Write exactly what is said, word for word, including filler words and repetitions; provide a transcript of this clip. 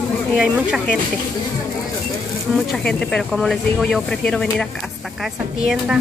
Y hay mucha gente, mucha gente, pero como les digo, yo prefiero venir acá, hasta acá a esa tienda.